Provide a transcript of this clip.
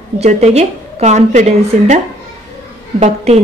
ಜೊತೆಗೆ ಕಾನ್ಫಿಡೆನ್ಸಿಂದ ಭಕ್ತಿ.